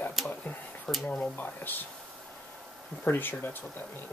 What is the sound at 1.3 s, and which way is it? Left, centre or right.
Speech, left.